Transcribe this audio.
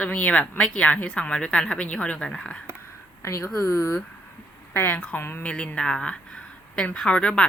จะมีแบบไม่กี่อย่างที่สั่งมาด้วยกันถ้าเป็นยี่ห้อเดียวกันนะคะ อันนี้ก็คือ แปรงของเมลินดา เป็น powder brush.